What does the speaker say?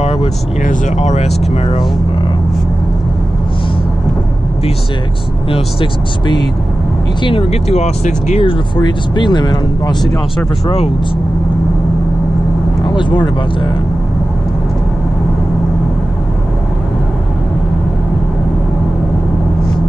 Which, you know, is the RS Camaro V6, you know, 6 speed. You can't ever get through all 6 gears before you hit the speed limit on surface roads. I always wondered about that.